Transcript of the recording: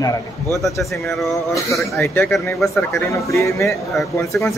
बहुत अच्छा सेमिनार हुआ और ITI करने के बाद सरकारी नौकरी में कौन से कौन से।